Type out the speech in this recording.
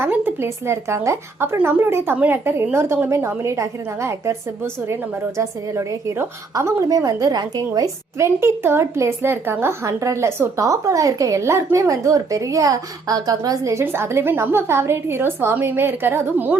7th பிளேஸ்ல இருக்காங்க. அப்புறம் நம்மளுடைய Tamil actor இன்னொருத்தவங்களுமே nominate ஆகியிருந்தாங்க. Actor chip சூரியன், நம்ம ரோஜா சீரியலோடைய ஹீரோ. அவங்களுமே வந்து ranking wise 23rd பிளேஸ்ல இருக்காங்க 100ல. ஸோ டாப்பில் இருக்க எல்லாருக்குமே வந்து ஒரு பெரிய கங்க்ராச்சுலேஷன்ஸ். அதுலயுமே நம்ம ஃபேவரேட் ஹீரோ சுவாமியுமே இருக்காரு. அதுவும் 3